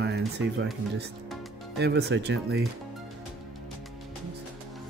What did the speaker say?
And see if I can just ever so gently.